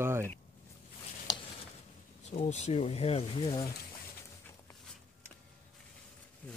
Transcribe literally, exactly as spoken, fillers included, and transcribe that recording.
Side. So we'll see what we have here.